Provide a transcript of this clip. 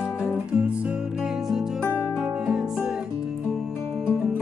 E il tuo sorriso giovane sei tu.